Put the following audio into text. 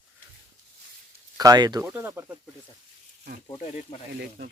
ಕಾಯದು. ಫೋಟೋದಾಗ ಬರ್ತದೆ ಬಿಡ್ರಿ sir, photo edit ಮಾಡಿ.